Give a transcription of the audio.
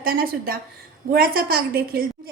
सुद्धा गुळाचा पाक देखील.